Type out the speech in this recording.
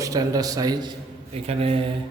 Standard size এখানে।